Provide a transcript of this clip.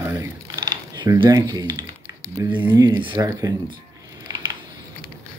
Calaykum. Suldaankaydi Balidhiig Saakint.